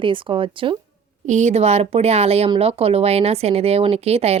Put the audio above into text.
తీసుకోవచ్చు. ఈ ద్వారపూడి ఆలయంలో కొలువైన శనిదేవునికి.